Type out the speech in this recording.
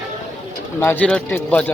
নাজিরাটেক বাজার।